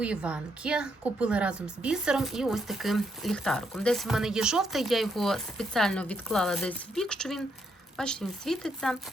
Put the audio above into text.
Іванки купила разом з бісером і ось таким ліхтариком. Десь в мене є жовтий, я його спеціально відклала десь в бік, що він, бачите, він світиться.